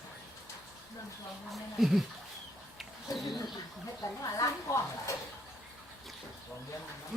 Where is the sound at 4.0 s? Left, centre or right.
Left.